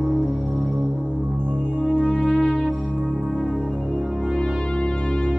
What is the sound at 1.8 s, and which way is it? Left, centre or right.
Music, left.